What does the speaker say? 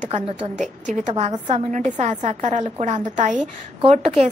అందుతుంది. జీవిత భాగస్వామి నుండి సహాయ సహకారాలు కూడా అందుతాయి. Court case.